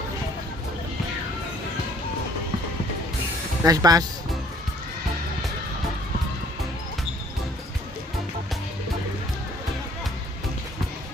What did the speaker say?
Nice pass.